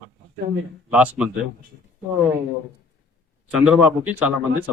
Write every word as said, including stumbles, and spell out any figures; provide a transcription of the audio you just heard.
Last month. So చంద్రబాబుకి చాలా మంది.